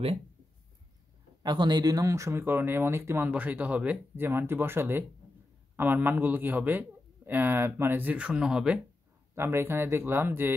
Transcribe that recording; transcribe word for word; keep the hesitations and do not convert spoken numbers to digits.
এখন এই দুই নং সমীকরণে এমন একটি মান বসাইতে হবে যে মানটি বসালে আমার মানগুলো কি হবে, মানে শূন্য হবে। তো আমরা এখানে দেখলাম যে।